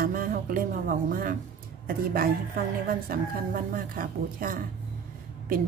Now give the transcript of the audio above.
มา เฮาก็เลยมาเว้ามาอธิบายให้ฟังในวันสำคัญวันมาฆบูชา เป็น